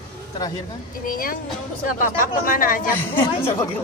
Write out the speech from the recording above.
Terakhir kan? Ininya nggak apa-apa, kemana aja.